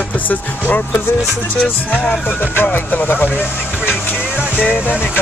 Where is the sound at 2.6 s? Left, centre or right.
Left.